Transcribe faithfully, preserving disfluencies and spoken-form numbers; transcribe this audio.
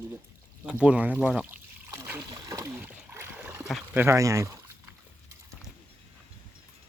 กูพูดมาแล้วบ่ดอก ไปไปพาใหญ่.